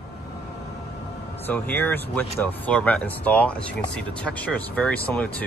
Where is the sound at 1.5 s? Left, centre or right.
Centre.